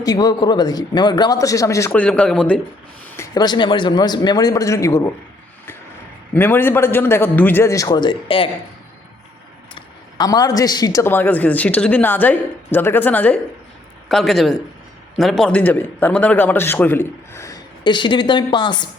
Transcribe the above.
কীভাবে করবো এবার দেখি। গ্রামার তো শেষ, আমি শেষ করে দিলাম কালকের মধ্যে। এবার সে মেমোরিজম পার্টের জন্য কী করবো? মেমোরিজম পার্টের জন্য দেখো দুই জায়গায় জিনিস করা যায়। এক, আমার যে শিটটা তোমার কাছে গেছে, শিটটা যদি না যায়, যাদের কাছে না যায়, কালকে যাবে, নাহলে পরদিন যাবে, তার মধ্যে আমরা গ্রামারটা শেষ করে ফেলি। এই শিটের ভিতরে আমি 5